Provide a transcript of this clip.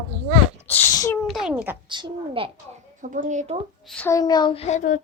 여기는 침대입니다. 침대. 저번에도 설명해도.